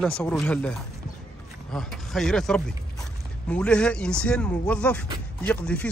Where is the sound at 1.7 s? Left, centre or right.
Centre.